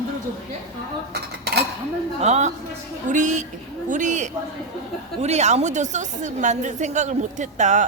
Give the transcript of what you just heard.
아, 우리 아무도 소스 만들 생각을 못했다.